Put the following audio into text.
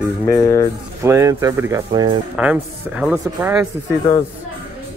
These mids, Flints, everybody got Flints. I'm hella surprised to see those.